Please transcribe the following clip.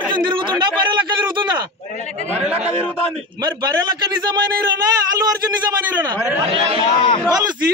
అర్జున్ తిరుగుతుందా, బర్రెలక్క తిరుగుతుందా? మరి బర్రెలక్క నిజమైన హీరోనా, అల్లు అర్జున్ నిజమైన హీరోనా? వాళ్ళు.